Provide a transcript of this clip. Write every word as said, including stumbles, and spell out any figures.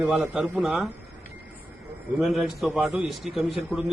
వాళ్ళ తరపున human rights తో పాటు ఎస్టీ కమిషన్ కూడా ఉంది.